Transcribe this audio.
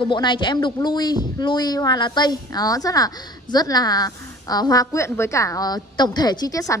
Bộ này thì em đục lui lui hoa lá tây. Đó, rất là hòa quyện với cả tổng thể chi tiết sản.